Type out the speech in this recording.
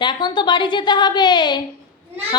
এখন তো বাড়ি যেতে হবে।